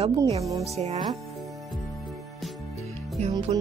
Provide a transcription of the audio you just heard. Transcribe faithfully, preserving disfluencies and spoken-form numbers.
Gabung ya, Moms ya. Ya ampun.